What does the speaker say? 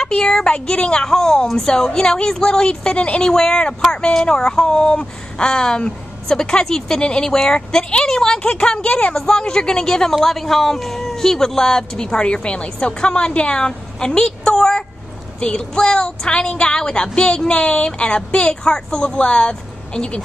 Happier by getting a home. So, you know, he's little, he'd fit in anywhere, an apartment or a home. So because he'd fit in anywhere, then anyone could come get him. As long as you're going to give him a loving home, he would love to be part of your family. So come on down and meet Thor, the little tiny guy with a big name and a big heart full of love, and you can